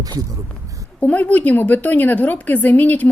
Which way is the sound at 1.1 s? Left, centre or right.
Left.